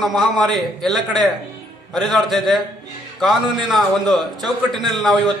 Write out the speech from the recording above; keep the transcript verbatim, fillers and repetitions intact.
ಮಹಾಮಾರಿ ಎಲ್ಲ ಕಡೆ ಹರಿದಾಡ್ತಾ ಇದೆ. ಕಾನೂನಿನ ಒಂದು ಚೌಕಟ್ಟಿನಲ್ಲಿ ನಾವು ಇವತ್ತು.